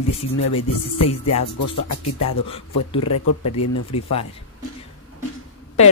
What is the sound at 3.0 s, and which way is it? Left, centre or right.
Speech, left.